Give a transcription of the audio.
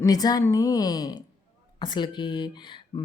నిజాన్ని అసలుకి.